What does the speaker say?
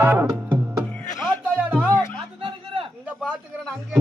பார்த்தாயாடா? இங்க பாத்துக்கிறேன், அங்க.